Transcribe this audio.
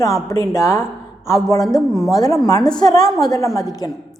அப்படின்டா அவளை வந்து முதல்ல மனுஷராக முதல்ல மதிக்கணும்.